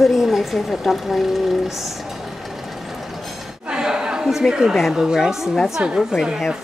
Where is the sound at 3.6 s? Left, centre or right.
Centre.